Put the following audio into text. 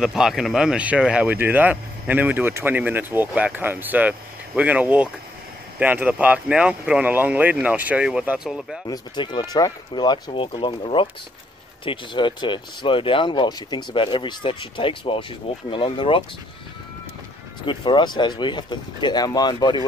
The park in a moment and show you how we do that, and then we do a 20 minutes walk back home. So we're going to walk down to the park now, put on a long lead, and I'll show you what that's all about. On this particular track, we like to walk along the rocks. Teaches her to slow down while she thinks about every step she takes while she's walking along the rocks. It's good for us as we have to get our mind body.